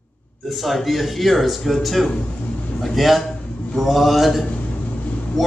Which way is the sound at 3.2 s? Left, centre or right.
Centre.